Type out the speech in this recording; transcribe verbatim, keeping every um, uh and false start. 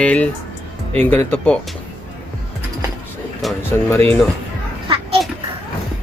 Yung ganito po. Ito, San Marino. Paik.